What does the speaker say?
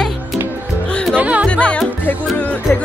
너무 힘드네요. 대구를.